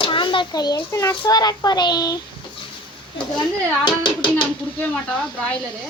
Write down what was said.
சாம்பார் கறி எடுத்து நான் சோறாக்க போகிறேன். இது வந்து ஆறாம் குட்டி நாங்கள் கொடுக்கவே மாட்டோம், பிராய்லரு.